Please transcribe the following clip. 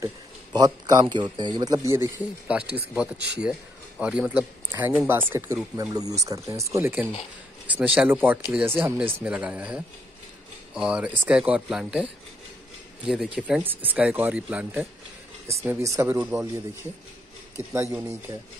बहुत काम के होते हैं ये। मतलब ये देखिए प्लास्टिक इसकी बहुत अच्छी है और ये मतलब हैंगिंग बास्केट के रूप में हम लोग यूज़ करते हैं इसको, लेकिन इसमें शैलो पॉट की वजह से हमने इसमें लगाया है। और इसका एक और प्लांट है, ये देखिए फ्रेंड्स, इसका एक और ये प्लांट है, इसमें भी इसका भी रूट बॉल ये देखिए कितना यूनिक है।